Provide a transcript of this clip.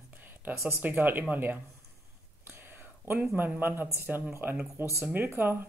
Da ist das Regal immer leer. Und mein Mann hat sich dann noch eine große Milka.